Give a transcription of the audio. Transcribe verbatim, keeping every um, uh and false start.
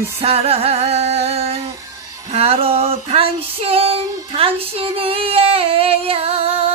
사랑 바로 당신, 당신이에요.